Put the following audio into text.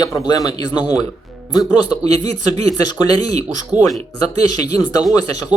Проблеми із ногою. Ви просто уявіть собі, це школярі у школі за те, що їм здалося, що